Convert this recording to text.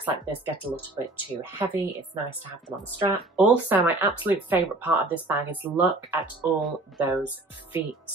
Like this get a little bit too heavy, it's nice to have them on a strap. Also, my absolute favorite part of this bag is look at all those feet.